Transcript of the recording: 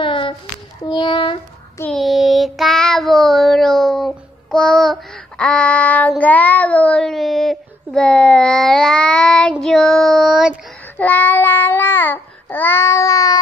Tika burungku enggak boleh berlanjut. La la la la la.